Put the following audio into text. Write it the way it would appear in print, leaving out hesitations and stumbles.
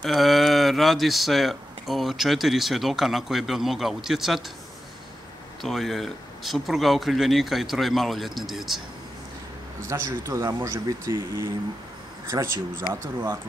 Radi se o 4 svjedoka na koje bi on mogao utjecat. To je supruga okrivljenika i troje maloljetne djece. Znači li to da može biti i kraće u zatvoru ako